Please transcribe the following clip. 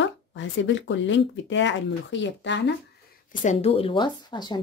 وهسيب لكم ال link بتاع الملوخية بتاعنا في صندوق الوصف عشان.